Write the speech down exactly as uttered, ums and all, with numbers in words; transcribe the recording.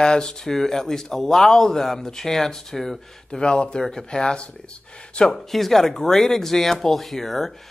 As to at least allow them the chance to develop their capacities. So he's got a great example here.